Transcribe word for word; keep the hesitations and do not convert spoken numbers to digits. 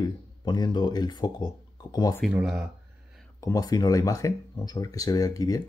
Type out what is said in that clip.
Poniendo el foco, cómo afino la, cómo afino la imagen. Vamos a ver que se ve aquí bien.